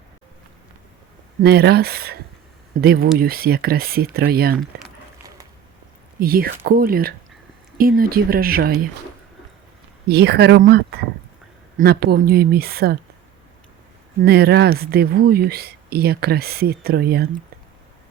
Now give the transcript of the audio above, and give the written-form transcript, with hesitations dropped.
Не раз дивуюсь я красі троянд. Їх колір іноді вражає, їх аромат наповнює мій сад. Не раз дивуюсь я красі троянд.